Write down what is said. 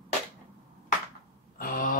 Oh.